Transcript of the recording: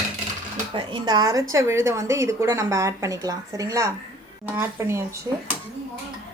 இப்போ இந்த அரைச்ச விழுதை வந்து இது கூட நம்ம ஆட் பண்ணிக்கலாம். சரிங்களா? ஆட் பண்ணியாச்சு.